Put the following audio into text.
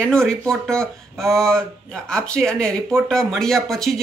એનો રિપોર્ટ આપશે અને રિપોર્ટ મળ્યા પછી જ.